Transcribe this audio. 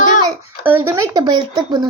Öldürmek de bayılttık bunu.